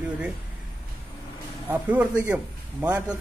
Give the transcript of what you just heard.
ഒരു അഭിവൃദ്ധിക്കും മാറ്റ.